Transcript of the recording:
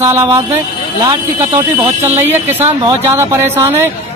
सालाबाद में लाइट की कटौती बहुत चल रही है, किसान बहुत ज्यादा परेशान है।